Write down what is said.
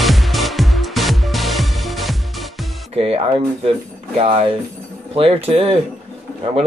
Okay, I'm the guy, player 2. I'm gonna